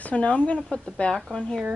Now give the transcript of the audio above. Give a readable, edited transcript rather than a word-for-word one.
So now I'm going to put the back on here.